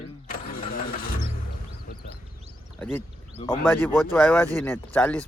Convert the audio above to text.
હજી અંબાજી પહોંચવા આવ્યા છીએ ને 40.